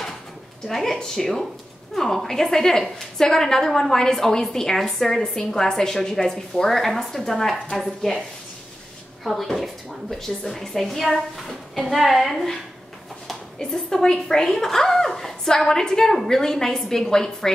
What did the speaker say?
Did I get two? Oh, I guess I did. So I got another one, Wine is Always the Answer, the same glass I showed you guys before. I must have done that as a gift. Probably gift one, which is a nice idea. And then, is this the white frame? Ah! So I wanted to get a really nice big white frame.